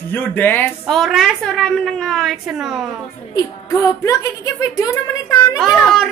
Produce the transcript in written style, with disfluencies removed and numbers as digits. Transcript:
Yo, Des. Ora, ora meneng action. Ih, goblok, iki video menitane iki lho.